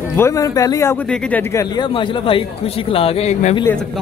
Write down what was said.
वही मैंने पहले ही आपको देख के जज कर लिया। माशाल्लाह भाई खुशी खिला गए, एक मैं भी ले सकता हूँ।